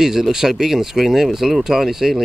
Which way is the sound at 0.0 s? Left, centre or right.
Centre.